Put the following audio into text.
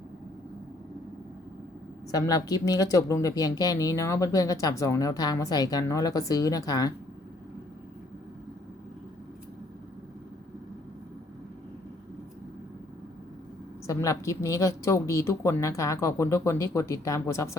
สำหรับคลิปนี้ก็จบลงแต่เพียงแค่นี้เนาะเพื่อนๆก็จับ2แนวทางมาใส่กันเนาะแล้วก็ซื้อนะคะ สำหรับคลิปนี้ก็โชคดีทุกคนนะคะขอบคุณทุกคนที่กดติดตามกด